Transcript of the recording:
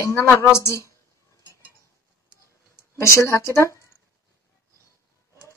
ان أنا الراس دي بشيلها كده.